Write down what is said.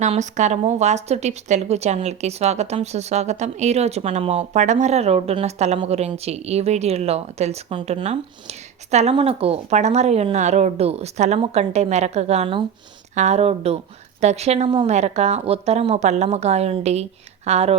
నమస్కారము. వాస్తు టిప్స్ తెలుగు ఛానల్కి స్వాగతం, సుస్వాగతం. ఈరోజు మనము పడమర రోడ్డున్న స్థలము గురించి ఈ వీడియోలో తెలుసుకుంటున్నాం. స్థలమునకు పడమరయున్న రోడ్డు స్థలము కంటే మెరకగాను, ఆ రోడ్డు దక్షిణము మెరక ఉత్తరము పల్లముగా ఉండి ఆ